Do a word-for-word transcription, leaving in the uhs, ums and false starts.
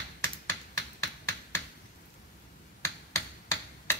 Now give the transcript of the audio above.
(no speech)